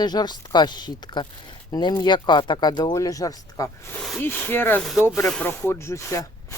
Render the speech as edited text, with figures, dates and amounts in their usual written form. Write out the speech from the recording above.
Жорстка щітка, не м'яка, така доволі жорстка. І ще раз добре проходжуся.